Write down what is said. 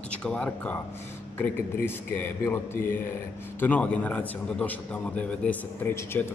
Čika Varka, Kreket Driske, bilo ti je, to je nova generacija, onda došla tamo 93.